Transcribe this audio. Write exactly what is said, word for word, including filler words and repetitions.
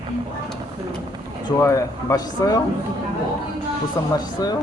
좋아요. 맛있어요? 보쌈 맛있어요?